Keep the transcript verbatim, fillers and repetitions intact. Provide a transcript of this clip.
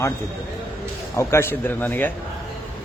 ಮಾಡ್ತಿದ್ದೆ. ಅವಕಾಶ ಇದ್ದರೆ ನನಗೆ.